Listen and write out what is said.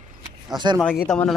Oh, sir, makikita mo na.